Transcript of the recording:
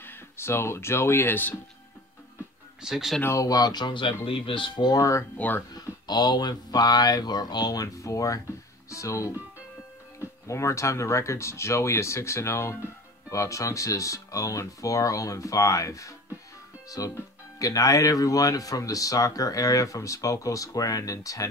So Joey is 6-0, while Trunks, I believe, is 4 or 0-5 or 0-4. So one more time, the records: Joey is 6-0, while Trunks is 0-4, 0-5. So good night, everyone, from the soccer area, from Spoko Square and Nintendo.